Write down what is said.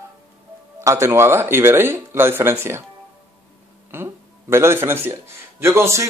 Atenuada, y veréis la diferencia. ¿Veis la diferencia? Yo consigo.